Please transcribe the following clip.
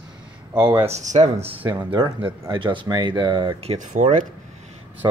OS7 cylinder that I just made a kit for it. So